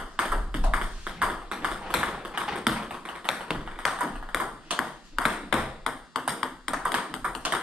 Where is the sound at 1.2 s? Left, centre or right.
Right.